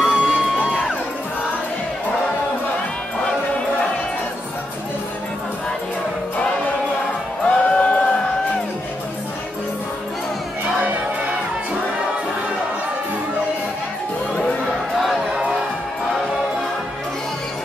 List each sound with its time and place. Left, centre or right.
0.0 s music: centre
7.4 s music: centre
14.3 s a sound: centre